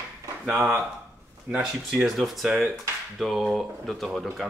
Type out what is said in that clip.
Na naší příjezdovce do.